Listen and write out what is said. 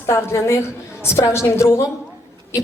Став для них справжнім другом. І